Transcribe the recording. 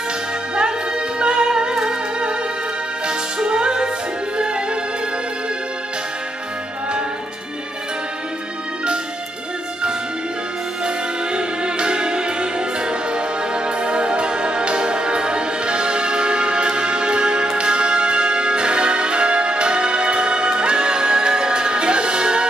That matchless name, that name is Jesus. And his